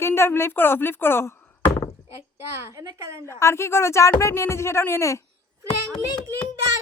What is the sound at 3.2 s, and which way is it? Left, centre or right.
A woman's voice, left.